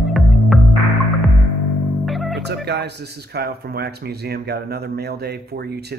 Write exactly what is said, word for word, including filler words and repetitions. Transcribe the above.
What's up, guys? This is Kyle from Wax Museum. Got another mail day for you today.